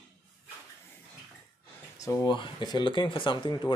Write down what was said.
So if you're looking for something to